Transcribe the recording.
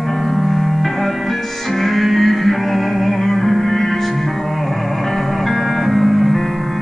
That the Savior is nigh.